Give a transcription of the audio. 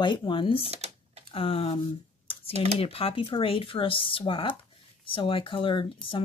White ones. See, I needed Poppy Parade for a swap, so I colored some.